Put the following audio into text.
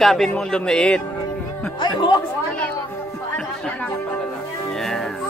Kapin mong lumiit. Ay, oo. Yan.